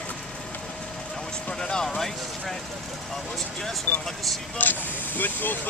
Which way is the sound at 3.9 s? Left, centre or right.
Left.